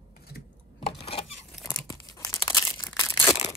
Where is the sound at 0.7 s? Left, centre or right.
Left.